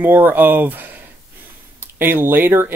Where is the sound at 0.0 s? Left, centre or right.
Right.